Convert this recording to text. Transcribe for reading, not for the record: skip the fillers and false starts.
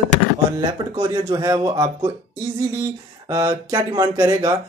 और leopard courier जो है वो आपको इजीली क्या डिमांड करेगा?